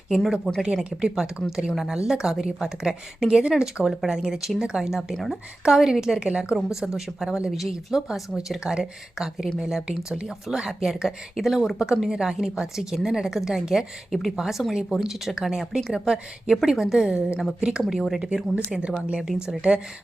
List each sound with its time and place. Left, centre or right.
0.6 s a woman's voice: centre
5.1 s a woman's voice: centre
5.6 s a woman's voice: centre